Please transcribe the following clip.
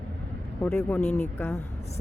오레곤이니까.